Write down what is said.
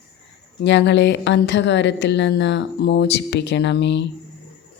ഞങ്ങളെ അന്ധകാരത്തിൽ നിന്ന് മോചിപ്പിക്കണമേ.